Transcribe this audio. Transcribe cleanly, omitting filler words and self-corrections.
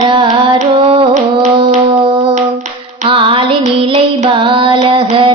ஆலினிலை பாலகர்.